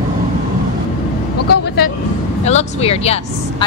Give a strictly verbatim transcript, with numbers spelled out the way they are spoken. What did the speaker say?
We'll go with it. It looks weird, yes. I